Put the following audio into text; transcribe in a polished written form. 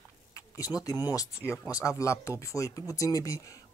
It's not a must you must have laptop before. People think maybe.